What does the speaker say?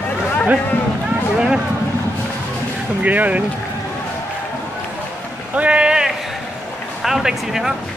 做咩咧？唔記得你。OK，考迪士尼啦。